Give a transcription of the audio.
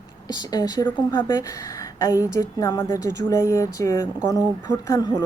সেরকমভাবে এই যে আমাদের যে জুলাইয়ের যে গণ অভ্যুত্থান হলো।